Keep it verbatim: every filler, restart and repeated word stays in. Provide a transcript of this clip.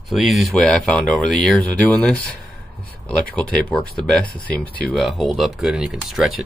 So the easiest way I found over the years of doing this, electrical tape works the best. It seems to uh, hold up good and you can stretch it.